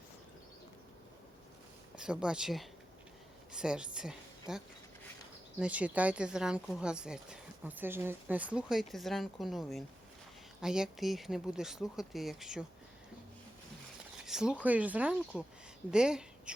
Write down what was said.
Собаче серце, так? Не читайте зранку газет. Оце ж не слухайте зранку новин. А як ти їх не будеш слухати, якщо слухаєш зранку, де